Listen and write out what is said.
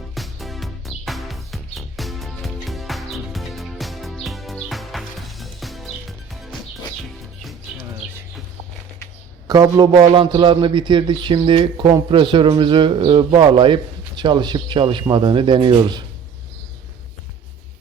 Kablo bağlantılarını bitirdik. Şimdi kompresörümüzü bağlayıp çalışıp çalışmadığını deniyoruz.